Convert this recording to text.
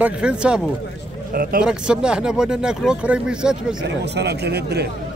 راك فين صابو؟ راك صرنا حنا بغينا ناكلوا كريميسات بس. وصل 3 درهم.